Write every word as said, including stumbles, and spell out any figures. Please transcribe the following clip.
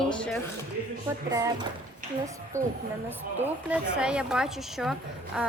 Інших потреб. Наступне, наступне це я бачу, що.